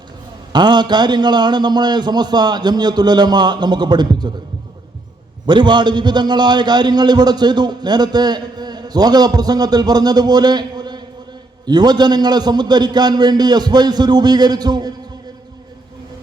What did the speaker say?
ആ കാര്യങ്ങളാണ് നമ്മളെ സമസ്ത ജംഇയ്യത്തുൽ ഉലമ നമുക്ക് പഠിപ്പിച്ചത്. ഒരുപാട് വിവിധങ്ങളായ കാര്യങ്ങൾ ഇവിടെ ചെയ്തു. നേരത്തെ സ്വാഗത പ്രസംഗത്തിൽ പറഞ്ഞതുപോലെ യുവജനങ്ങളെ സമുദ്ധരിക്കാൻ വേണ്ടി SYS രൂപീകരിച്ചു.